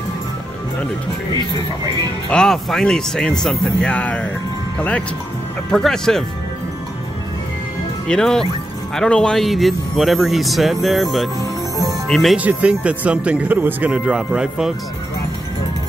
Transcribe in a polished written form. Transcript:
Under 20. Oh, finally saying something. Yeah. Collect. Progressive. You know, I don't know why he did whatever he said there, but he made you think that something good was going to drop, right, folks?